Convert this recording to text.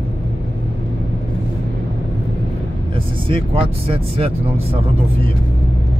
SC 477, o nome dessa rodovia.